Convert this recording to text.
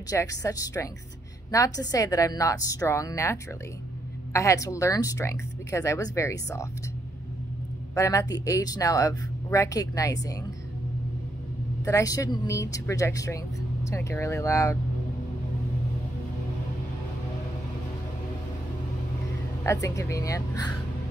Project such strength. Not to say that I'm not strong naturally. I had to learn strength because I was very soft. But I'm at the age now of recognizing that I shouldn't need to project strength. It's going to get really loud. That's inconvenient.